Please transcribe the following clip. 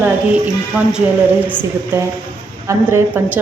ಆಗಿ ಇಂಪಾನ್ ಜ್ಯುವೆಲರಿ ಸಿಗುತ್ತೆ. ಅಂದರೆ ಪಂಚ.